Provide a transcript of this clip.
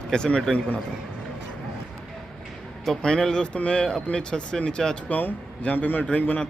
कैसे मैं ड्राइंग बनाता हूँ। तो फाइनल दोस्तों मैं अपनी छत से नीचे आ चुका हूँ जहाँ पे मैं ड्राइंग बनाता।